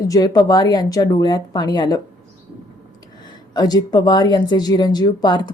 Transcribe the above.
जय पवार यांच्या डोळ्यात पाणी आलं. अजित पवार यांचे चिरंजीव पार्थ.